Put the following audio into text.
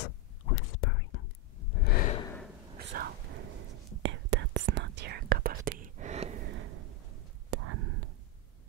Whispering. So, if that's not your cup of tea, then.